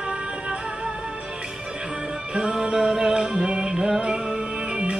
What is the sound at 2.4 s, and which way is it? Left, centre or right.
Music, centre.